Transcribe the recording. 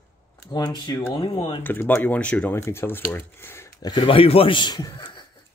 One shoe, only one. Could have bought you one shoe. Don't make me tell the story. I could have bought you one shoe.